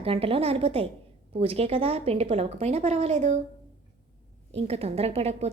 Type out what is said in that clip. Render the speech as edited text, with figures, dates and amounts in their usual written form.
గంటలో నానిపోతాయి. పూజకే కదా, పిండి పులవకపోయినా పర్వాలేదు. ఇంకా తొందరపడకపోతే.